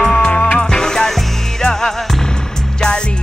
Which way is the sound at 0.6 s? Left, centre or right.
Left.